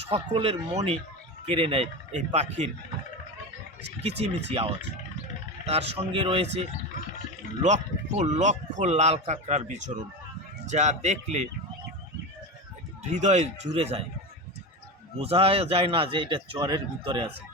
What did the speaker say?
সকলের মনই কেড়ে নেয় এই পাখির কিচিমিচি আওয়াজ। তার সঙ্গে রয়েছে লক্ষ লক্ষ লাল কাঁকড়ার বিচরণ, যা দেখলে হৃদয় জুড়ে যায়, বোঝা যায় না যে এটা চরের ভিতরে আছে।